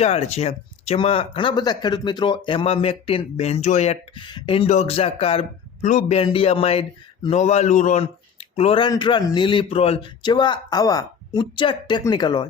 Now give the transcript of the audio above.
છે, જેમાં ઘણા બધા ખેડૂત મિત્રો એમામેક્ટિન બેન્ઝોએટ, ઇન્ડોક્ઝાકાર્બ, ફ્લુબેન્ડિયામાઇડ, નોવાલુરોન, ક્લોરાન્ટ્રાનિલિપ્રોલ જેવા આવા ઊંચા ટેકનિકલો.